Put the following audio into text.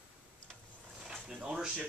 Then ownership.